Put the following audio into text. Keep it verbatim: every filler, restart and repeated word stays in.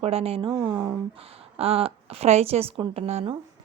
కూడా నేను ఫ్రై చేసుకుంటున్నాను.